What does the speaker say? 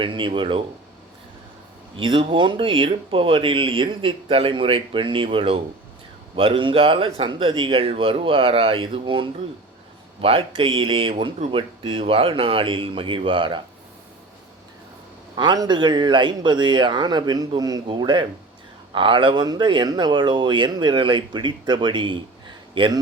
பெண்ணிவளோ, இதுபோன்று இருப்பவரில் இறுதித் தலைமுறை பெண்ணிவளோ, வருங்கால சந்ததிகள் வருவாரா இதுபோன்று வாழ்க்கையிலே ஒன்றுபட்டு வாழ்நாளில் மகிழ்வாரா? ஆண்டுகள் 50 ஆன பின்பும் கூட ஆள வந்த என்னவளோ என் விரலை பிடித்தபடி என்.